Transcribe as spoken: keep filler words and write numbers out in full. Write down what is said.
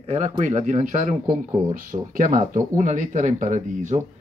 Era quella di lanciare un concorso chiamato Una lettera in paradiso.